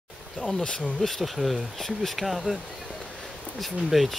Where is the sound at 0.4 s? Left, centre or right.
Centre.